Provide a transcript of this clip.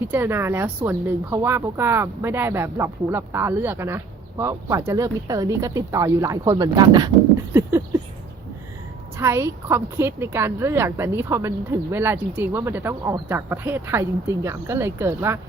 พิจารณาแล้วส่วนหนึ่ง เพราะว่าปุ๊กก็ไม่ได้แบบหลับหูหลับตาเลือกอะนะ เพราะกว่าจะเลือกมิสเตอร์นี่ก็ติดต่ออยู่หลายคนเหมือนกันนะ ใช้ความคิดในการเลือก แต่นี้พอมันถึงเวลาจริง ๆ ว่ามันจะต้องออกจากประเทศไทยจริงๆอ่ะมันก็เลยเกิดว่า